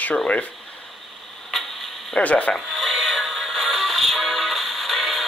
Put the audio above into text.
Shortwave. There's FM.